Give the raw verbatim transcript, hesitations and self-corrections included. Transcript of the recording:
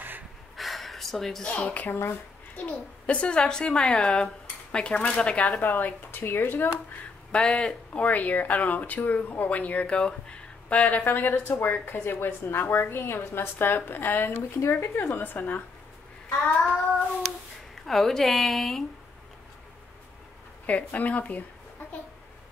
Still need this little camera. Gimme. This is actually my uh my camera that I got about like two years ago, but or a year, I don't know, two or one year ago. But I finally got it to work because it was not working, it was messed up, and we can do our videos on this one now. Oh. Oh dang. Here, let me help you. Okay.